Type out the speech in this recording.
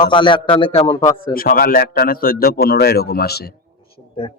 সকালে একটানে কেমন পাচ্ছেন? সকালে একটানে 14-15 এরকম আসে।